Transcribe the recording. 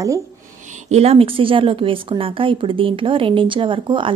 ఇలా మిక్సీ జార్లోకి వేసుకున్నాక ఇప్పుడు దీంట్లో 2 ఇంచుల వరకు.